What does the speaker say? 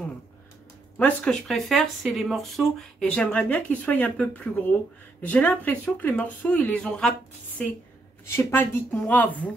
Moi, ce que je préfère, c'est les morceaux. Et j'aimerais bien qu'ils soient un peu plus gros. J'ai l'impression que les morceaux, ils les ont rapetissés. Je sais pas, dites-moi, vous.